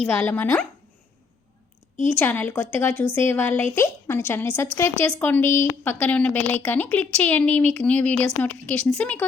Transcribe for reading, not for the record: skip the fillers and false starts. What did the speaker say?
ఇవాళ మనం ఈ ఛానల్ కొత్తగా చూసే వాళ్ళైతే మన ఛానల్ని సబ్స్క్రైబ్ చేసుకోండి, పక్కనే ఉన్న బెల్ ఐకాన్ని క్లిక్ చేయండి. మీకు new videos notifications మీకు.